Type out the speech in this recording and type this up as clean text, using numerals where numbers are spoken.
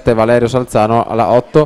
Valerio Salzano, alla 8